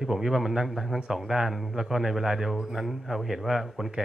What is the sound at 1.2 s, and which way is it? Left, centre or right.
A man's voice, centre.